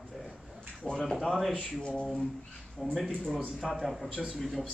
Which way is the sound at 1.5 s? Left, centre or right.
Left.